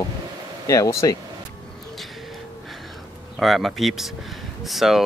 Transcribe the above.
Yeah, we'll see. All right, my peeps. So